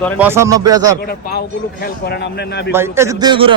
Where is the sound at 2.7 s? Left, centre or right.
Centre.